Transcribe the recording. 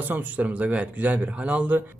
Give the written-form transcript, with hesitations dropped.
Tuşlarımız da gayet güzel bir hal aldı.